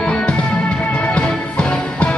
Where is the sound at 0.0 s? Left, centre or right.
Centre.